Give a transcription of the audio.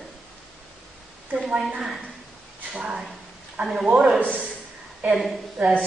Then why not try? I mean, waters and